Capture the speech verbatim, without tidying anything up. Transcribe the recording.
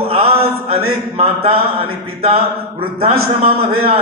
आज अनेक माता आणि पिता वृद्धाश्रमामध्ये.